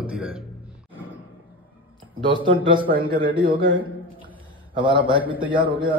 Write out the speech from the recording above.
होती रहे। दोस्तों ड्रेस पहन कर रेडी हो गए, हमारा बैग भी तैयार हो गया।